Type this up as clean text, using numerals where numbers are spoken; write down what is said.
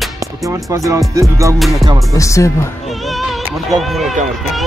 Окей, Марти, пази работите, тогава говори на камерата. Себа. Марти, тогава говори на камерата.